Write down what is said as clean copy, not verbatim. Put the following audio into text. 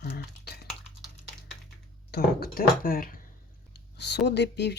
От. Так, тепер соди пів.